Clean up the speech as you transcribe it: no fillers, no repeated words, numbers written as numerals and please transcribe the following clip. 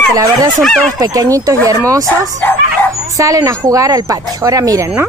Que la verdad son todos pequeñitos y hermosos. Salen a jugar al patio. Ahora miren, ¿no?